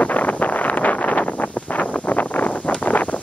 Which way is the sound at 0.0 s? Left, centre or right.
Left.